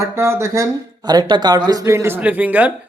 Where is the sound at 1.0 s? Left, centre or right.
Right.